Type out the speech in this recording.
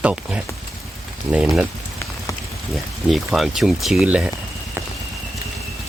ตกฮะ ในนั้น เนี่ยมีความชุ่มชื้นเลยฮะ